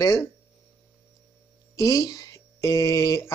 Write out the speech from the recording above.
Y